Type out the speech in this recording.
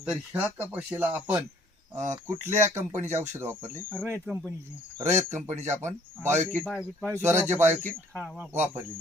तर ह्या कपाशीला आपण कुठल्या कंपनीचे औषध वापरले? रयत कंपनीची. रयत कंपनीचे आपण बायोकिट, स्वराज्य बायोकिट हा, वापरली. वापरलेली.